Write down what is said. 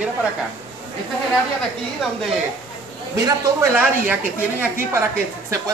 Mira para acá. Este es el área de aquí donde... Mira todo el área que tienen aquí para que se pueda.